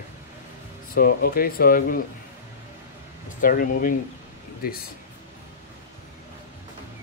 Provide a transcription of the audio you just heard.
So okay, so I will start removing this.